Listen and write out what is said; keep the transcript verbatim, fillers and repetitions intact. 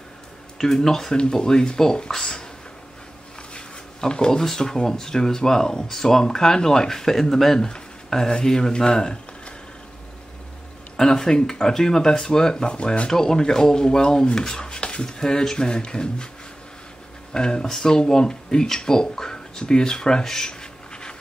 doing nothing but these books. I've got other stuff I want to do as well, so I'm kind of like fitting them in uh, here and there. And I think I do my best work that way. I don't want to get overwhelmed with page making. Um, I still want each book to be as fresh.